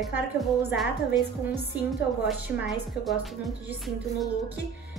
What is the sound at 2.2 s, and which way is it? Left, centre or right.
A woman's voice, centre.